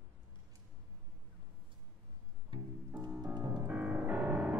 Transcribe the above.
(no speech)